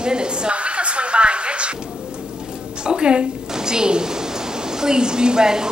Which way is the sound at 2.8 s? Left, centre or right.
Centre.